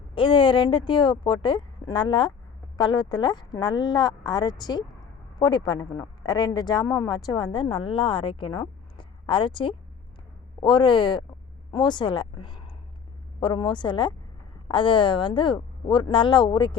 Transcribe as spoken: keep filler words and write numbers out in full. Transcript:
இது ரெண்டுத்தையும் போட்டு நல்லா கழுவத்தில் நல்லா அரைச்சி பொடி பண்ணிக்கணும். ரெண்டு ஜாமாமாச்சும் வந்து நல்லா அரைக்கணும். அரைச்சி ஒரு மூசையில் ஒரு மூசையில் அதை வந்து உ நல்லா உரிக்கணும்.